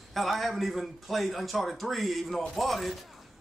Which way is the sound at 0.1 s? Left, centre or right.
Centre.